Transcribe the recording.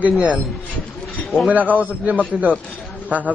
Ganyan. Kung kinakausap niyo matino, sasabihin.